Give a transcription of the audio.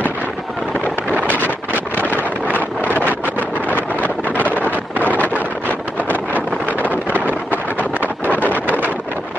(no speech)